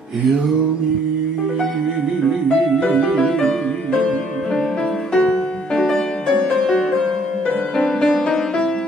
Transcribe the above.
Hear me.